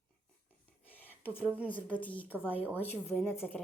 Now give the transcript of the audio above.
Попробуємо зробити їй каваї очі, ви на це.